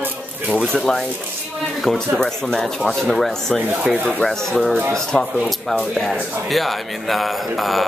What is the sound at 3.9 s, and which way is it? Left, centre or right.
Speech, right.